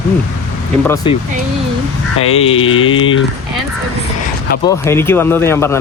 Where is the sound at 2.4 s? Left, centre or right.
Centre.